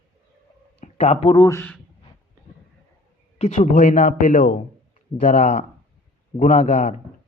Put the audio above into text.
কাপুরুষ কিছু ভয় না পেলেও যারা গুনাহগার।